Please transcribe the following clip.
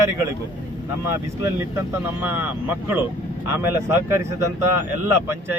ಅಧಿಕಾರಿಗಳಿಗೂ, ನಮ್ಮ ಬಿಸಿಲಲ್ಲಿ ನಿಂತಂತ ನಮ್ಮ ಮಕ್ಕಳು, ಆಮೇಲೆ ಸಹಕರಿಸಿದಂತ ಎಲ್ಲ ಪಂಚಾಯತ್.